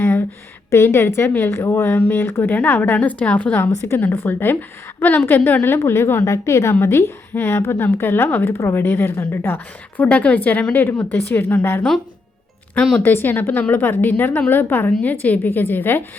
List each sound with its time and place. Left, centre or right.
0.0 s a sound: left
0.7 s a woman's voice: left
3.0 s a woman's voice: left
5.6 s a woman's voice: left
10.0 s speech: left
11.5 s a woman's voice: left
13.0 s a woman's voice: left